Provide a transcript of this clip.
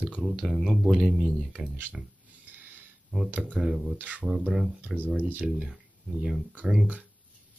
Круто, но более-менее, конечно. Вот такая вот швабра, производитель Янгканг.